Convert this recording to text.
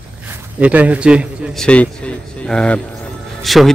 এটাই হচ্ছে সেই শহীদ।